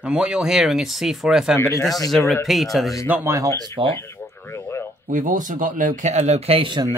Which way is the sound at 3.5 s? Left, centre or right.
Left.